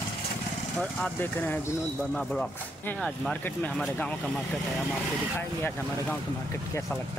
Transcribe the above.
और आप देख रहे हैं विनोद वर्मा ब्लॉग्स। आज मार्केट में हमारे गांव का मार्केट है, हम आपको दिखाएंगे आज हमारे गांव का मार्केट कैसा लगता है।